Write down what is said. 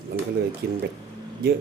มันก็เลยกินแบตเยอะ